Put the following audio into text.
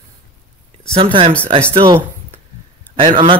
Sometimes I'm not